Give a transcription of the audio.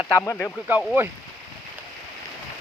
ตามเหมือนเดิมคือเก่า โอ้ย